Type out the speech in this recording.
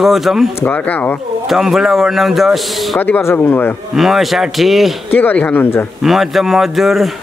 गौतम। घर कहाँ हो? तम्फुला वार्ड नम्बर 10। कति वर्ष पुग्नुभयो? म 60। के गरी खानुहुन्छ? म त मजदुर।